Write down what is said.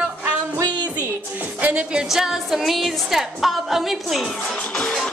I'm Weezy. And if you're jealous of me, step off of me, please.